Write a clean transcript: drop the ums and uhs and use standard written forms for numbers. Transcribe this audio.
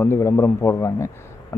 வந்து விளம்பரம் போடுறாங்க.